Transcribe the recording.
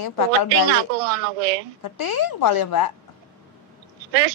Bakal balik. Aku ngono kuwi. Gething pol ya, Mbak. Wis.